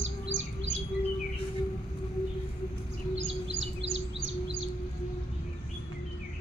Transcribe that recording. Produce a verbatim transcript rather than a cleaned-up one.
(no speech)